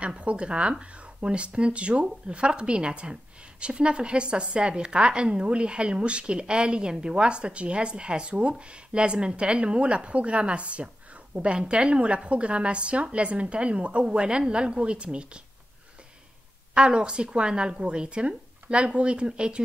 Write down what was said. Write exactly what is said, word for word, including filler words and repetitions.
Un programme ونستنتجوا الفرق بيناتهم. شفنا في الحصة السابقة أنه لحل مشكل آليا بواسطة جهاز الحاسوب لازم نتعلموا la programmation، وباه نتعلموا la programmation لازم نتعلموا أولا l'algorithmique. Alors, c'est quoi un algorithme? L'algorithme est.